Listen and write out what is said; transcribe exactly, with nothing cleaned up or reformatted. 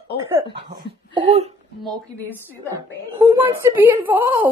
Oh. Oh. Moki needs to do that. Who wants to be involved?